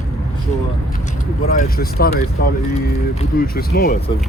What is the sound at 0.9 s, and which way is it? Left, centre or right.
Speech, centre.